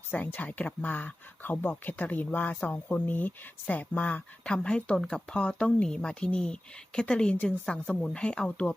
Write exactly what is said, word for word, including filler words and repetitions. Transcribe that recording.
แสงฉายกลับมา เขาบอกแคทเธอรีนว่าสองคนนี้แสบมากทำให้ตนกับพ่อต้องหนีมาที่นี่ แคทเธอรีนจึงสั่งสมุนให้เอาตัว